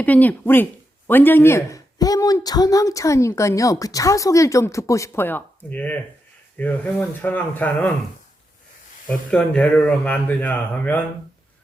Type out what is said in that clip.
대표님, 우리 원장님, 예. 회문 천황차니까요. 그 차 소개를 좀 듣고 싶어요. 예, 이 회문 천왕차는 어떤 재료로 만드냐 하면